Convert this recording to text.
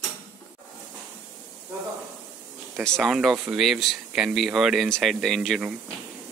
The sound of waves can be heard inside the engine room.